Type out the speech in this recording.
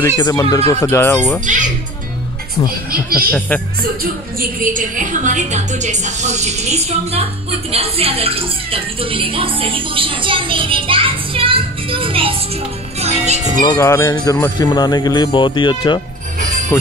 तरीके से मंदिर को सजाया हुआ। सोचो, ये ग्रेटर है हमारे दांतों जैसा, और जितनी स्ट्रॉन्ग दांत उतना ज्यादा जूस, तभी तो मिलेगा सही पोषण। जब मेरे दांत स्ट्रॉन्ग तो मैं स्ट्रॉन्ग। लोग आ रहे हैं जन्माष्टमी मनाने के लिए, बहुत ही अच्छा।